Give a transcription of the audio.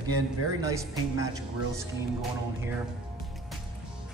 Again, very nice paint match grille scheme going on here.